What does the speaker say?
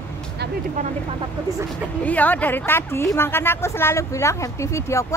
Tapi depan nanti pantatku disyuting. Iya, dari tadi makanya aku selalu bilang di videoku.